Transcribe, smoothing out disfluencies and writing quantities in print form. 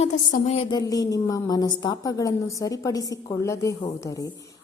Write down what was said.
ಸಮಯದಲ್ಲಿ ನಿಮ್ಮ ಮನಸ್ತಾಪಗಳನ್ನು ಸರಿಪಡಿಸಿಕೊಳ್ಳದೆ ಹೋದರೆ.